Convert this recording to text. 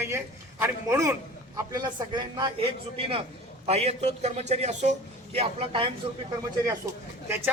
नाहीये. आणि म्हणून आपल्याला सगळ्यांना एकजुटीनं, बाह्यस्रोत कर्मचारी असो की आपला कायमस्वरूपी कर्मचारी असो, त्याच्या.